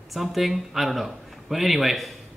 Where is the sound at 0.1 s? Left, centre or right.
Centre.